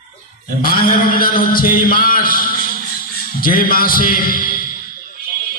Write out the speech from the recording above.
মাহে রমজান হচ্ছে এই মাস, যে মাসে।